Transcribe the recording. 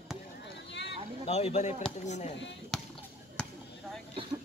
Daw, iba na yung print niya na yan.